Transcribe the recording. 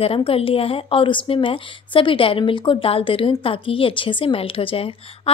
गरम कर लिया है और उसमें मैं सभी डेयरी मिल्क को डाल दे रही हूँ ताकि ये अच्छे से मेल्ट हो जाए।